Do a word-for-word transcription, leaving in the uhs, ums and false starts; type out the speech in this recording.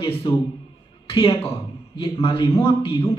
Giêsu kia có mà lì mua tỷ luôn.